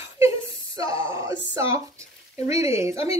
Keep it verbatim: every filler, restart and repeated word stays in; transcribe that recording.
It's so soft. It really is. I mean,